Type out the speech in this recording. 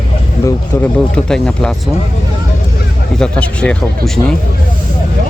Który był tutaj na placu i to też przyjechał później.